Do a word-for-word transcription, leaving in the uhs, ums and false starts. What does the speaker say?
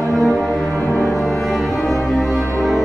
(no speech)